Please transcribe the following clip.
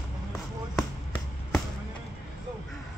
One hand forward, coming in, go.